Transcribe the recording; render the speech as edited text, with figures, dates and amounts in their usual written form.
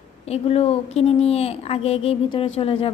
এগুলো কিনে নিয়ে আগে আগেই ভিতরে চলে যাব।